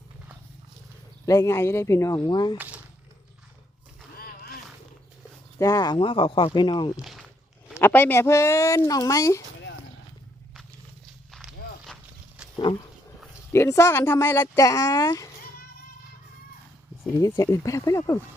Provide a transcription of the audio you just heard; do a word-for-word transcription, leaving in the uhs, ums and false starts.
เลยง่ายอยู่ได้พี่น้องว่า จ้าหัวขอขอกพี่น้อง เอาไปแม่เพิ่นน้องไหม เอา ยืนซ้อกันทำไมล่ะจ้า สิได้ยินเสียงอื่นไปแล้วไปแล้วไปแล้ว